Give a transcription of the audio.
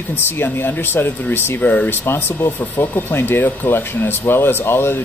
You can see on the underside of the receiver are responsible for focal plane data collection as well as all other